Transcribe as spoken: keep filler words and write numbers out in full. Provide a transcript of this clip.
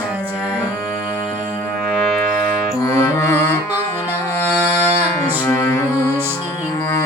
সাজাই। ও পলাশ।